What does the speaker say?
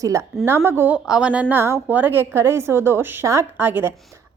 ಇಲ್ಲ. ನಮಗೂ ಅವನನ್ನು ಹೊರಗೆ ಕರೆಯಿಸುವುದು ಶಾಕ್ ಆಗಿದೆ.